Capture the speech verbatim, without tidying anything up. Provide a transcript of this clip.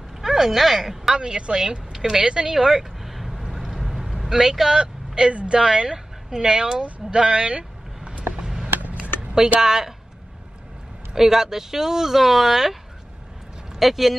I don't know. Obviously, we made it to New York. Makeup is done. Nails done. We got, we got the shoes on. If you